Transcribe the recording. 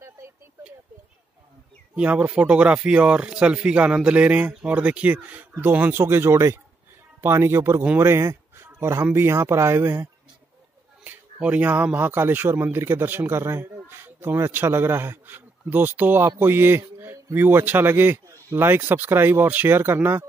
यहाँ पर फोटोग्राफी और सेल्फी का आनंद ले रहे हैं। और देखिए दो हंसों के जोड़े पानी के ऊपर घूम रहे हैं और हम भी यहाँ पर आए हुए हैं और यहाँ महाकालेश्वर मंदिर के दर्शन कर रहे हैं, तो हमें अच्छा लग रहा है। दोस्तों आपको ये व्यू अच्छा लगे लाइक, सब्सक्राइब और शेयर करना।